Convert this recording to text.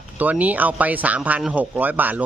ตัวนี้เอาไป 3,600 บาท